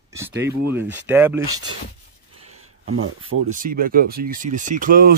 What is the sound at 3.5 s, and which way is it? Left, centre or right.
Speech, right.